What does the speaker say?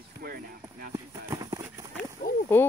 Square now. Now she's sideways. Ooh.